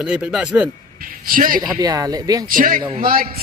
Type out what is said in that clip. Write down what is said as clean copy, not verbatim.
Ei, paidbah shibit. Check. Bit hap ïa leh biang. Check mic.